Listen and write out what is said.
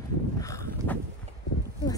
今。